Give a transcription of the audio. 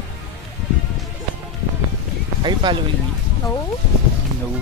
Are you following me? No. No.